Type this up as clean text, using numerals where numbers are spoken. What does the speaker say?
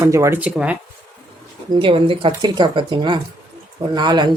கொஞ்சம் வடிச்சுக்குவேன். இங்கே வந்து கத்திரிக்காய் பார்த்தீங்களா, ஒரு 4-5.